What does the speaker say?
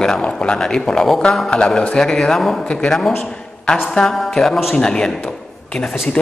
Queramos, por la nariz, por la boca, a la velocidad que queramos, hasta quedarnos sin aliento, que necesitemos.